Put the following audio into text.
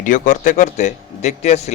Video করতে করতে দেখতে আসছিলাম।